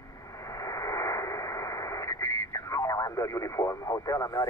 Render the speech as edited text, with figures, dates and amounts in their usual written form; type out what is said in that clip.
November Uniform Hotel, America.